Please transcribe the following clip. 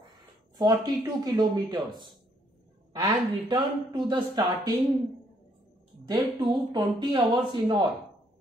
42 kilometers and returned to the starting. They took 20 hours in all.